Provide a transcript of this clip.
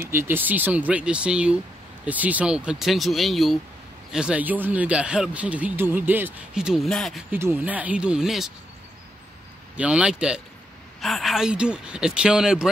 They see some greatness in you. They see some potential in you. And it's like, yo, this nigga got hella potential. He doing this, he doing that, he doing that, he doing this. They don't like that. How you doing? It's killing their brain.